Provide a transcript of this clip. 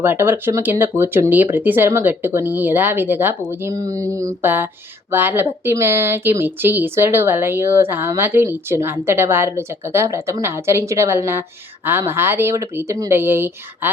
వటవృక్షము కింద కూర్చుండి ప్రతిశరము గట్టుకొని యథావిధిగా పూజింప వార్ల భక్తికి మెచ్చి ఈశ్వరుడు వలయు సామగ్రినిచ్చును. అంతటా వారులు చక్కగా వ్రతమును ఆచరించుట వలన ఆ మహాదేవుడు ప్రీతుడై ఆ.